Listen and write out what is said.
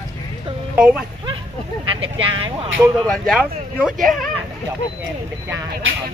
Ủa mà anh đẹp trai quá à. Tôi thật là giáo vô chứ. Anh đẹp trai quá à.